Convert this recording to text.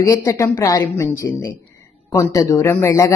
పరిగెత్తటం ప్రారంభించింది. కొంత దూరం వెళ్ళగా.